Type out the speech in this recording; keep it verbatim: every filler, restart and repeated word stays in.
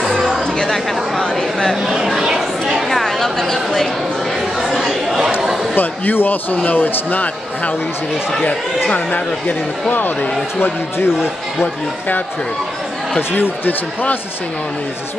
To get that kind of quality. But yeah, I love them equally. But you also know it's not how easy it is to get. It's not a matter of getting the quality. It's what you do with what you've captured. Because you did some processing on these as